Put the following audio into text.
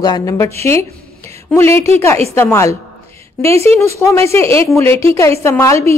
Number 6, मुलेठी का इस्तेमाल। देसी नुस्खों में से एक मुलेठी का इस्तेमाल भी।